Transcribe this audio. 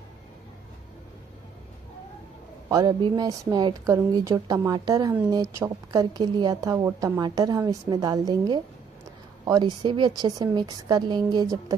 और अभी मैं इसमें ऐड करूँगी जो टमाटर हमने चॉप करके लिया था वो टमाटर हम इसमें डाल देंगे और इसे भी अच्छे से मिक्स कर लेंगे जब तक।